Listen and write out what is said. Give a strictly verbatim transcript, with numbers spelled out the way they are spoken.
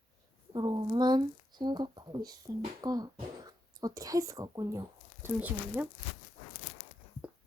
로만 생각하고 있으니까 어떻게 할 수가 없군요. 잠시만요.